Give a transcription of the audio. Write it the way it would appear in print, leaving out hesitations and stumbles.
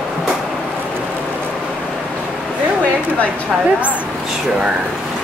Is there a way I could try that? Sure.